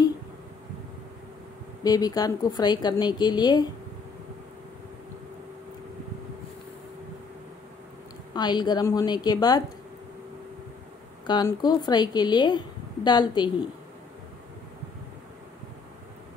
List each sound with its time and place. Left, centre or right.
1.8 s a woman's voice: centre
8.3 s a woman's voice: centre
11.2 s a woman's voice: centre